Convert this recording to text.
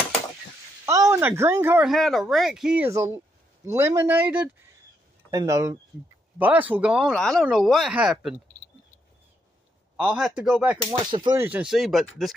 Oh, and the green card had a wreck. He is eliminated. And the bus will go on. I don't know what happened. I'll have to go back and watch the footage and see, but this